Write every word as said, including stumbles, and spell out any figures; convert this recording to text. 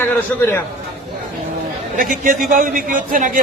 এগারোশো করে। এটা কি কেজি ভাবে বিক্রি হচ্ছে নাকি?